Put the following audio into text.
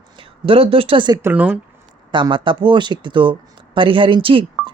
దురదృష్ట శక్తులను తమ తపోశక్తితో పరిహరించి.